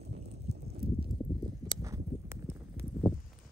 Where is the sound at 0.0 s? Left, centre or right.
Right.